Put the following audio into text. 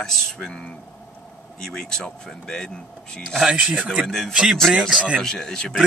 When he wakes up in bed and she's at the window and she breaks in. She